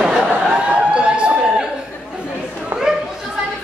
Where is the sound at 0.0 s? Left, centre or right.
Centre.